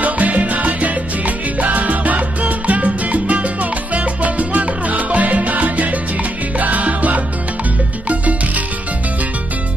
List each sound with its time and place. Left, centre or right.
0.0 s salsa music: right
8.1 s music: right